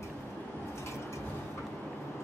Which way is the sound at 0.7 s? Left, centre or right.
Left.